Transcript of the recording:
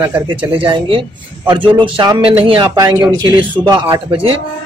करके चले जाएंगे। और जो लोग शाम में नहीं आ पाएंगे उनके लिए सुबह 8 बजे।